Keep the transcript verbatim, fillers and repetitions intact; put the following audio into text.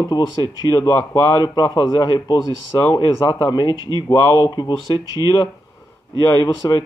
Você tira do aquário para fazer a reposição exatamente igual ao que você tira. E aí você vai